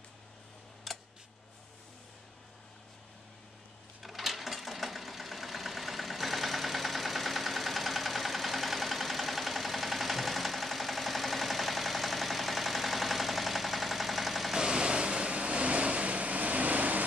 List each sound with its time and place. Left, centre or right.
0.9 s a sound: centre
4.0 s sewing machine: centre
14.5 s vehicle: right